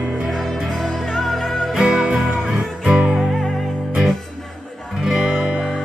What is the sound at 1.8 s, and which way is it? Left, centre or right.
Music, centre.